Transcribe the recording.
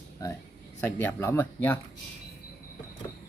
Đấy, sạch đẹp lắm rồi nhá.